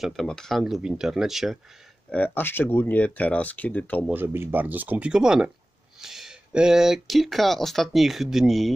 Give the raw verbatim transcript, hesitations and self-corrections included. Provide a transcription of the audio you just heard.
Na temat handlu w internecie, a szczególnie teraz, kiedy to może być bardzo skomplikowane. Kilka ostatnich dni.